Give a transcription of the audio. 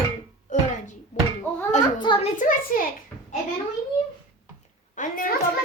Öğrenci. Bol. Oha lan, tabletim açık. E ben oynayayım. Annem.